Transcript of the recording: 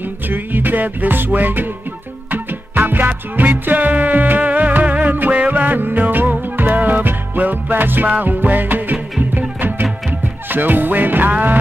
Treated this way, I've got to return where I know love will pass my way. So when I